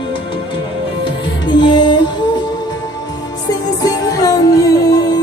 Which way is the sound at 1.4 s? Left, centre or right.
Centre.